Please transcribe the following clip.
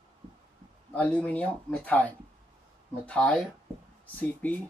Aluminium methyl Cp.